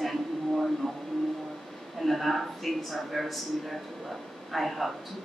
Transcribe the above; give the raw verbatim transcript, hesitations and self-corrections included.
More, know him more, and a lot of things are very similar to what I have too.